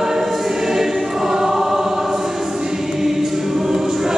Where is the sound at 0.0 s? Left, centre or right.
Centre.